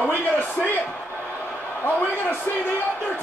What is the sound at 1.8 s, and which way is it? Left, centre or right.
Speech, left.